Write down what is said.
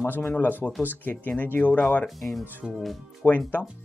Más o menos las fotos que tiene Gio Bravar en su cuenta.